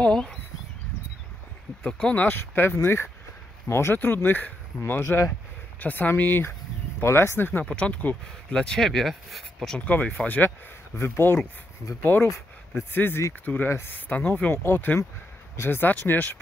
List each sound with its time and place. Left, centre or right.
0.0 s a sound: centre
1.9 s speech: centre
2.1 s speech: left
4.0 s speech: left
7.6 s speech: centre
8.5 s speech: centre
9.8 s speech: left
11.0 s speech: left
13.9 s speech: left
14.5 s speech: left